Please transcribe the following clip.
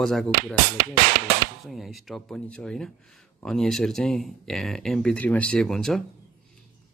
बजाएको कुराहरूलाई चाहिँ रेकर्ड गर्न सक्छौँ। यहाँ स्टप पनि छ हैन। अनि यसरी चाहिँ MP3 मा सेभ हुन्छ।